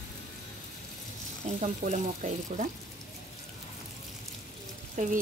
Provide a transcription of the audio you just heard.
శంఖం పూల మొక్క ఇది కూడా. సో ఇవి.